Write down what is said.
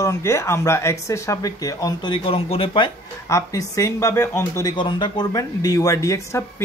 আমরা এক্স এর সাপেক্ষে অন্তরীকরণ করে পাই। আপনি সেম ভাবে অন্তরীকরণটা করবেন, ডিওয়াই ডিএক্সটা।